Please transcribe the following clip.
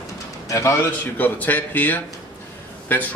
Now notice you've got a tap here. That's